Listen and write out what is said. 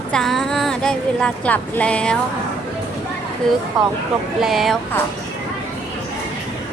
จ้า ได้เวลากลับแล้ว ซื้อของครบแล้วค่ะ